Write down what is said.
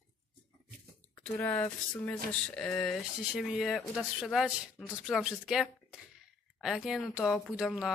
Które w sumie też, jeśli się mi je uda sprzedać, no to sprzedam wszystkie. A jak nie, no to pójdą na